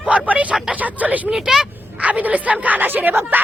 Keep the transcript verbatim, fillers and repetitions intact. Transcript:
পরপরই সাতটা সাতচল্লিশ মিনিটে আবিদুল ইসলাম খান আসেন এবং তার।